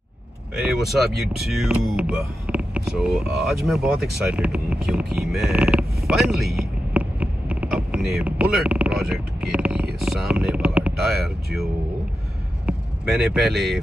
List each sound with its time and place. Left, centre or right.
0.6 s speech: centre